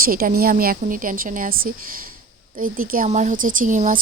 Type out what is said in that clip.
সেটা নিয়ে আমি এখনই টেনশনে আছি। তো এইদিকে আমার হচ্ছে চিংড়ি মাছ।